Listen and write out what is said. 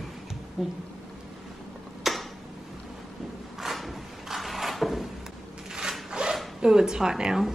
Oh, it's hot now.